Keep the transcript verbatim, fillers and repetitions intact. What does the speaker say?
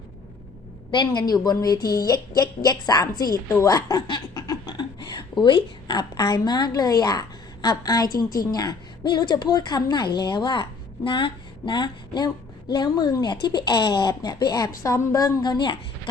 เต้นกันอยู่บนเวทีเย็กเย็กเย็กสามสี่ตัว อุ๊ยอับอายมากเลยอ่ะ อับอายจริงๆอ่ะ ไม่รู้จะพูดคำไหนแล้วอ่ะนะนะแล้วแล้วมึงเนี่ยที่ไปแอบเนี่ยไปแอบซ้อมเบิ้งเขาเนี่ย